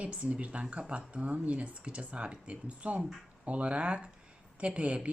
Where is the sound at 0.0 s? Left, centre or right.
Right.